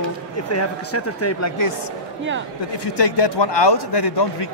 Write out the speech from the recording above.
If they have a cassette tape like this, that if you take that one out, that it don't.